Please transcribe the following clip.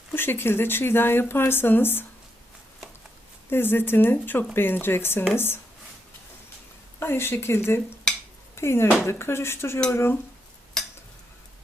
Bu şekilde çiğden yaparsanız lezzetini çok beğeneceksiniz. Aynı şekilde peyniri de karıştırıyorum.